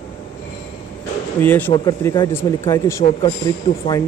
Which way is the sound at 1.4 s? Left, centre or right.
Centre.